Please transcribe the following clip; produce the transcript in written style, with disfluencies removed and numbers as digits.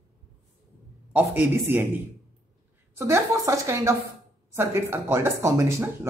of A, B, C and D. So therefore such kind of circuits are called as combinational